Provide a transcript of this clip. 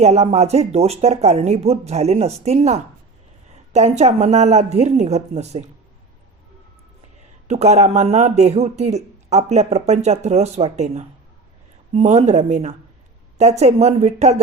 याला माझे दोष तर कारणीभूत झाले नसतील ना? त्यांच्या मनाला धीर निघत नसे. तुकारामांना देहूतील आपल्या प्रपंचात रस वाटेना, मन रमेना. त्याचे मन विठ्ठल.